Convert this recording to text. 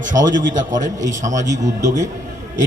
সহযোগিতা করেন এই সামাজিক উদ্যোগে।